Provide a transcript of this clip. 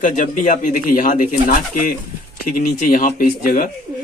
जब भी आप ये देखिए, यहाँ देखिए नाक के ठीक नीचे यहाँ पे इस जगह।